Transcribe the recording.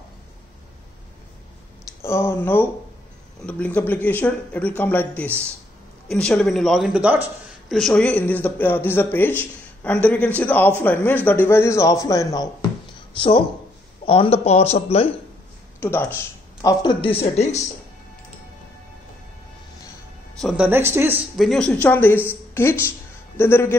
Now the Blynk application, it will come like this. Initially when you log into that, it will show you in this is the page, and then you can see the offline means the device is offline now. So on the power supply to that after these settings. So the next is when you switch on this kit, then there you can